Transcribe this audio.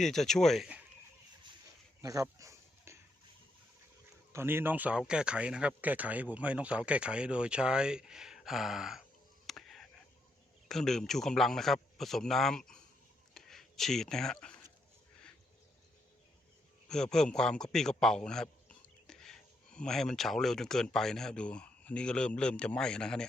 ที่จะช่วย นะครับ ตอนนี้น้องสาวแก้ไขนะครับ แก้ไขผมให้น้องสาวแก้ไขโดยใช้ เครื่องดื่มชูกำลังนะครับ ผสมน้ำ ฉีดนะฮะ เพื่อเพิ่มความกระปรี้กระเป๋านะครับ ไม่ให้มันเฉาเร็วจนเกินไปนะครับดูอันนี้ก็เริ่มจะไหม้นะครับเนี่ย